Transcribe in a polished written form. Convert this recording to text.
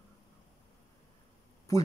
Pou l.